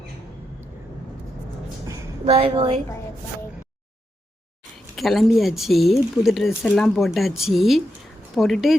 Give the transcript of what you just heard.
பாய் பாய். கிளம்பியாச்சு. புது ட்ரெஸ் எல்லாம் போட்டாச்சு. போட்டுட்டு.